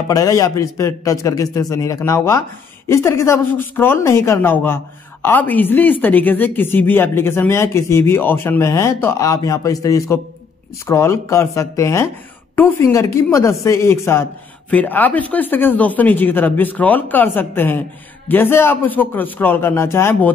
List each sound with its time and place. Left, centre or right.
0.1 s a woman's voice: centre